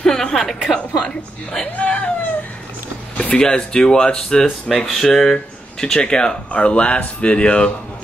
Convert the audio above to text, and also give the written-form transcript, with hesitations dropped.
I don't know how to cut watermelon. If you guys do watch this, make sure to check out our last video.